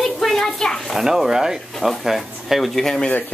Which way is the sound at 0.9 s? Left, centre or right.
Centre.